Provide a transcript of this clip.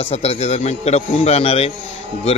17च्या दरम्यान कडक ऊन राहणार आहे.